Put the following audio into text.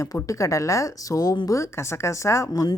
பொட்டுக்கடலை, சோம்பு, கசகசா,